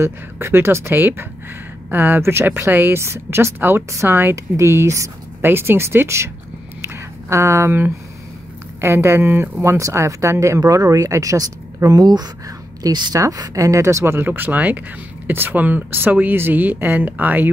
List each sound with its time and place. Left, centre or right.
0.0 s a woman's voice: right
5.4 s a woman's voice: right
6.8 s a sound: right
8.8 s a woman's voice: right
13.2 s a woman's voice: right